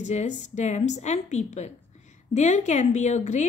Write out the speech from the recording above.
Bridges, dams and people. There can be a great